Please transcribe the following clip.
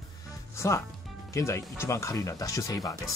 さあ、現在一番軽いのはダッシュセイバーです。